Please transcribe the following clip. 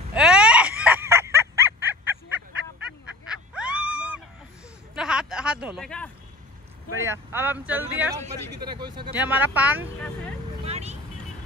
तो हाथ धो लो। बढ़िया, अब हम चल दिए। ये हमारा पान।